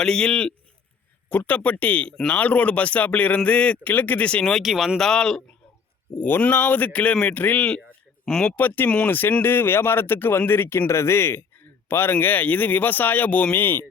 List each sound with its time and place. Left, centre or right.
0.0 s a man's voice: centre
1.3 s speech: left
4.6 s speech: centre
4.9 s a man's voice: centre
6.1 s speech: left; by 8.5 s centre
8.5 s speech: left